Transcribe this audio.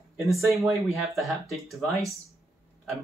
In the same way, we have the haptic device. I'm